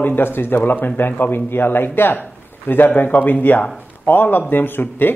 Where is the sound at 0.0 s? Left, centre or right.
Left.